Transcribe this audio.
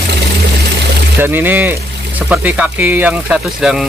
Dan ini seperti kaki yang satu sedang